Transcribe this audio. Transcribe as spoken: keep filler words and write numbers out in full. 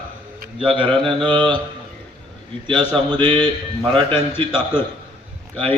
ज्या घराण्यानं इतिहासामध्ये मराठ्यांची ताकद काय.